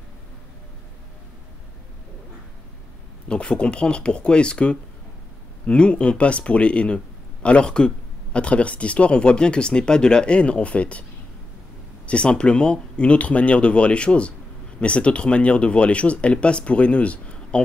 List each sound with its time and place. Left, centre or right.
3.3 s speech: centre
12.1 s speech: centre